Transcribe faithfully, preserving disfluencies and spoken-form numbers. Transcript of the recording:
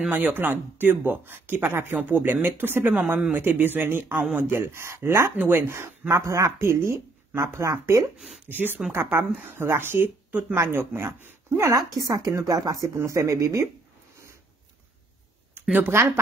Manyòk lan de bò ki pa t ap yon pwoblèm. Men tou senpleman mwen menm mwen te bezwen li an wondèl. La, nou wè, m ap rape li, m ap rape l, jis pou m kapab rache tout manyòk mwen an. Kounya la, kisa ke nou pral pase pou nou fè, mes baby? Nou pral.